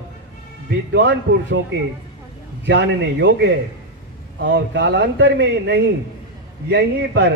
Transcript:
विद्वान पुरुषों के जानने योग्य है और कालांतर में नहीं, यहीं पर।